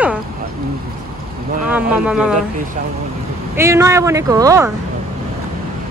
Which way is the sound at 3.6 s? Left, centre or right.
Centre.